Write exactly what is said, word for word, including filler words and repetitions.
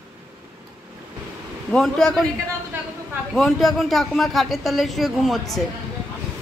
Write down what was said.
ঘন্টু এখন ঘন্টু এখন ঠাকুমা খাটের তলায় শুয়ে ঘুমোচ্ছে।